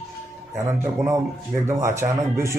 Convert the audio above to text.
त्यानंतर पुन्हा एकदम अचानक बेशुद्ध.